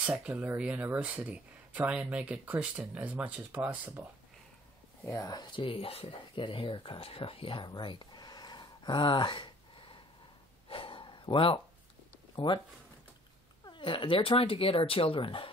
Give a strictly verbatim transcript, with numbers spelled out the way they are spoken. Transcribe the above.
Secular university. Try and make it Christian as much as possible. Yeah, gee, get a haircut. Yeah, right. Uh, well, what? Uh, they're trying to get our children.